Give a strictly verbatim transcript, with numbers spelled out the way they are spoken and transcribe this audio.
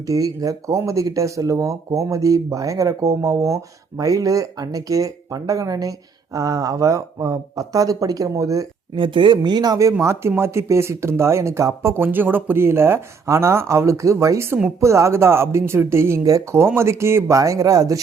இங்கே கோமதி கிட்ட சொல்லுவோம். கோமதி பயங்கர கோபமாகவும், மயில் அன்னைக்கே பண்டகனே அவள் பத்தாவது படிக்கிற போது நேற்று மீனாவே மாற்றி மாற்றி பேசிகிட்டு இருந்தா, எனக்கு அப்போ கொஞ்சம் கூட புரியல, ஆனால் அவளுக்கு வயசு முப்பது ஆகுதா அப்படின்னு சொல்லிட்டு இங்கே கோமதிக்கு பயங்கர அதிர்ச்சி.